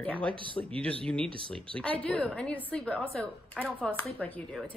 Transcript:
You like to sleep. You need to sleep. Sleep's I do. I need to sleep, but also I don't fall asleep like you do.